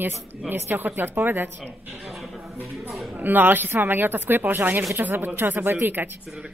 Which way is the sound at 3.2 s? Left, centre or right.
Right.